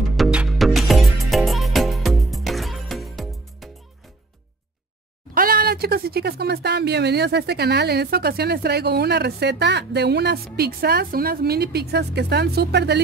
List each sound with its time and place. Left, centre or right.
0.2 s music: centre
5.3 s speech: right